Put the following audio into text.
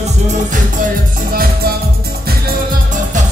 Solo se fai atu.